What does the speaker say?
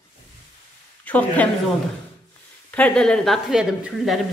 Çok temiz oldu. Perdeleri de atıverdim, tüllerimizi.